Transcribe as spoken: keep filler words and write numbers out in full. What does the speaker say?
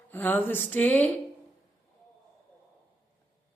அதாவது ஸ்டே.